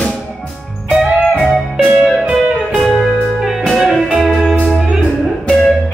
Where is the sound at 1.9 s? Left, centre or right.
Centre.